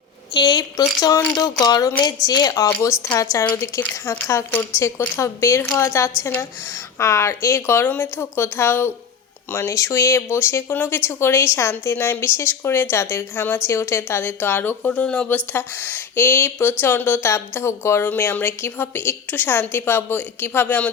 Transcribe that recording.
এই প্রচণ্ড গরমে যে অবস্থা, চারদিকে খাঁ খাঁ করছে, কোথাও বের হওয়া যাচ্ছে না। আর এই গরমে তো কোথাও মানে শুয়ে বসে কোনো কিছু করেই শান্তি নাই। বিশেষ করে যাদের ঘামাচি ওঠে তাদের তো আরও করুণ অবস্থা। এই প্রচণ্ড তাপদাহ গরমে আমরা কিভাবে একটু শান্তি পাবো, কিভাবে আমাদের